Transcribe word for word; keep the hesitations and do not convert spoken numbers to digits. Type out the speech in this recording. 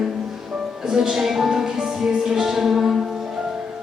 З очей потоки сліз розчарувань.